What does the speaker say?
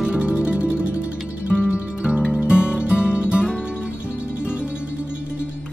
(no speech)